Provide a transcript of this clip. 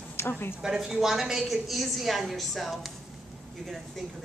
Okay. But if you want to make it easy on yourself, you're going to think of